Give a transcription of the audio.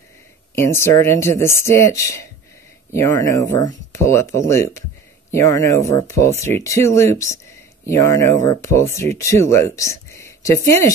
Insert into the stitch, yarn over, pull up a loop, yarn over, pull through 2 loops, yarn over, pull through 2 loops. To finish